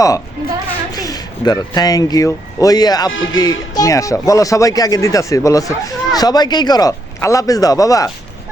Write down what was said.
ধরো, thank you. ওই আপুকে নিয়ে আসো, বলো সবাইকে আগে দিতাছি, বলো সবাইকেই করো। আল্লাহ হাফেজ দাও বাবা।